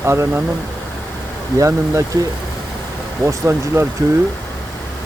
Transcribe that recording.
Arenanın yanındaki Bostancılar Köyü.